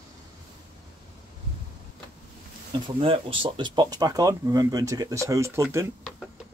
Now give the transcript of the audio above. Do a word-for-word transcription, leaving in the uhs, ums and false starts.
And from there we'll slot this box back on, remembering to get this hose plugged in.